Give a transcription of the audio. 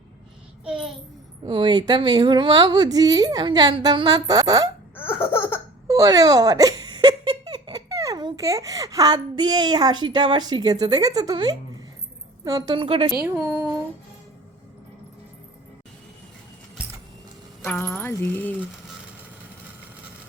ও, এটা মেহুর মা বুঝি, আমি জানতাম না তো। ওরে বাবা রে, মুখে হাত দিয়ে এই হাসিটা আবার শিখেছো, দেখেছো তুমি নতুন করে। মেহু আলে।